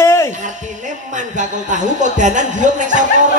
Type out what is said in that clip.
Artine man bakul tahu kodanan diop ning Sokoro.